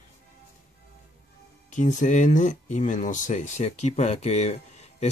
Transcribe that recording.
15n y menos 6. Y aquí para que